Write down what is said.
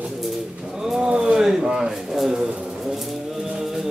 אוי.